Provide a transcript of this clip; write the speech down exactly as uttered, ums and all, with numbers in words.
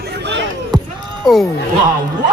Oh. Wow.